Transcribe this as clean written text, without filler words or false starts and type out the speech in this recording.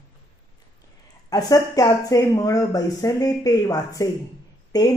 असत्याचे मळ बैसले पे वाचे ते.